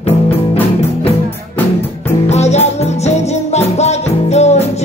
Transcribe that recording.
I got a little change in my pocket, going.